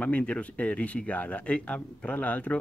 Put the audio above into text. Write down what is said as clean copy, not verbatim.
È risicata e tra l'altro.